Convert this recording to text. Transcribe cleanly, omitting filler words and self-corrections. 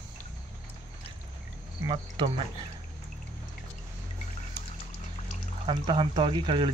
ಮತ್ತೊಮ್ಮೆ ಹಂತ ಹಂತವಾಗಿ ಕೆಳಗಿಳಿ.